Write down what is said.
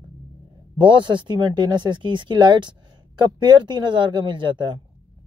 बहुत सस्ती मेंटेनेंस है इसकी। इसकी लाइट्स का पेयर 3000 का मिल जाता है।